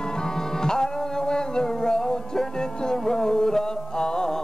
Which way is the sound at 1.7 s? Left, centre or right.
Centre.